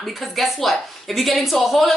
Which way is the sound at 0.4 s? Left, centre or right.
Centre.